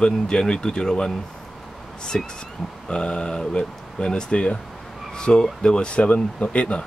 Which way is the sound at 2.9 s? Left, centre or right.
Left.